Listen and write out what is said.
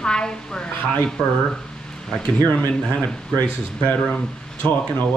Hyper. Hyper. I can hear him in Hannah Grace's bedroom talking away.